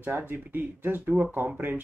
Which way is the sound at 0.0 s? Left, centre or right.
Right.